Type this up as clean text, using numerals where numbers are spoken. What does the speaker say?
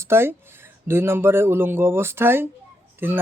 2 নম্বরে উলঙ্গ অবস্থায়, 3।